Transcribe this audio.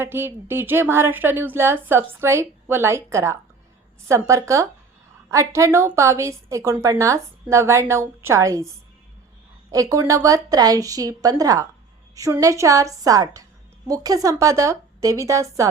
DJ Maharashtra न्यूजला subscribe व like करा. संपर्क 9822499940, 8983150460. मुख्य संपादक देविदास.